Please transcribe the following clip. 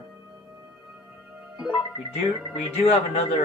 We do have another